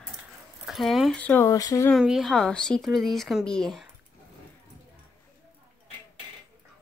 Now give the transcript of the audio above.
Okay, so this is gonna be how see-through these can be.